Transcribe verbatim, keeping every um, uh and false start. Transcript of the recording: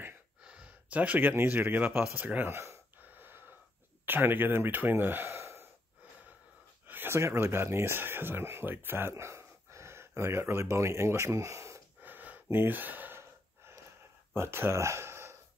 It's actually getting easier to get up off of the ground. Trying to get in between the, because I got really bad knees, because I'm like fat and I got really bony Englishman knees. But uh,